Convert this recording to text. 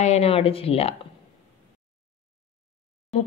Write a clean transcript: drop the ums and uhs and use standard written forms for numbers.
വയനാട് ജില്ല.